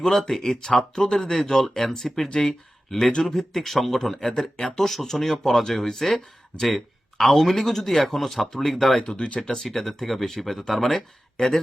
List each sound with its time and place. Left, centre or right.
0.0 s speech: centre
9.1 s speech: left
9.4 s speech: centre